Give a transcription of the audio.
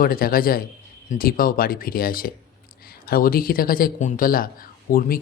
পরে দেখা যায় দীপাও বাড়ি ফিরে আসে। আর ওদিকে দেখা যায় কুন্তলা উর্মি।